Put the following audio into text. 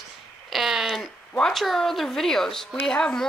And watch our other videos. We have more.